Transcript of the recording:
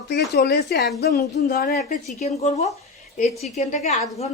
থেকে চলে এসে একদম নতুন ধরনের একটা চিকেন করব। এই চিকেনটাকে আধ ঘন্টা।